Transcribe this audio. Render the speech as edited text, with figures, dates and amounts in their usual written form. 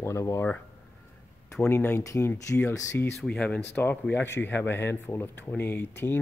One of our 2019 GLCs we have in stock. We actually have a handful of 2018.